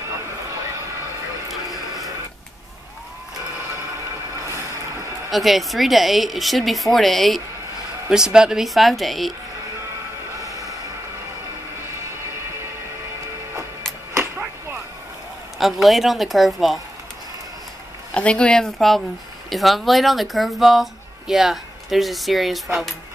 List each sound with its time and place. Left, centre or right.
1.5 s a sound: centre
5.3 s speech: centre
8.1 s speech: centre
10.4 s a sound: right
15.6 s speech: centre
18.1 s speech: centre